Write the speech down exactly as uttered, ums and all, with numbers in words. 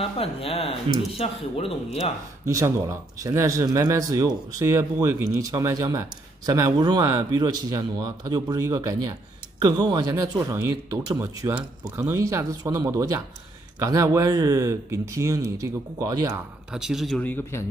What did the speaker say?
半天，你想黑我的东西啊？你想多了，现在是买卖自由，谁也不会给你强买强卖。三百五十万比这七千多，它就不是一个概念。更何况现在做生意都这么卷，不可能一下子错那么多价。刚才我也是给你提醒你，这个估高价，它其实就是一个骗局。